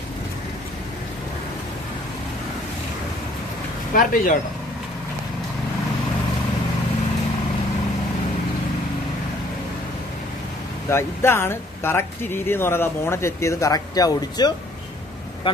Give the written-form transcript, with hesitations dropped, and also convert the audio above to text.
Correct ചേട്ടോ. ഇതാണ് correct രീതി എന്ന് പറയുന്നത്. ബോണറ്റ് എത്തിയത് കറക്റ്റാ ഓടിച്ചു.